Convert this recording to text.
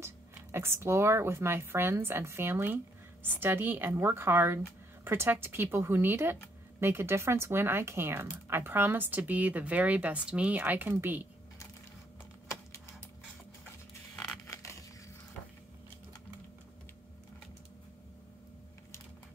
Explore with my friends and family, study and work hard, protect people who need it, make a difference when I can. I promise to be the very best me I can be.